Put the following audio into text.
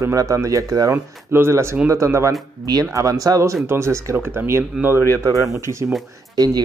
Primera tanda ya quedaron, los de la segunda tanda van bien avanzados, entonces creo que también no debería tardar muchísimo en llegar.